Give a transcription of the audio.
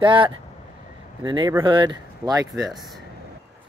That in a neighborhood like this.